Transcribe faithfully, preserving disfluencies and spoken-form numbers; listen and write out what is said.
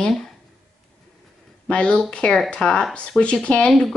My little carrot tops, which you can